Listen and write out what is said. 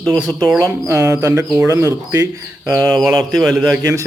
ദിവസത്തോളം തന്റെ കൂടെ നിർത്തി വളർത്തി വലുതാക്കിയതിന്.